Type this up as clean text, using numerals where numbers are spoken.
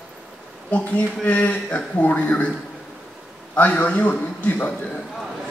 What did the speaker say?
Mo kí i pé ẹ kú oríire, ayọ̀ yín ò ní dìbàjẹ́.